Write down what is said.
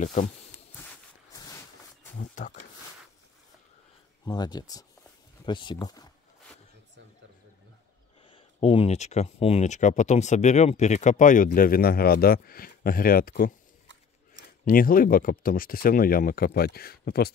Вот так. Молодец. Спасибо. Умничка, умничка. А потом соберем, перекопаю для винограда грядку. Не глубоко, потому что все равно ямы копать. Ну, просто.